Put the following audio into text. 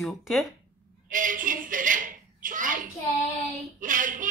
Okay? Twins belle. Okay. Na.